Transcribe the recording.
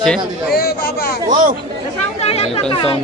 हे पण.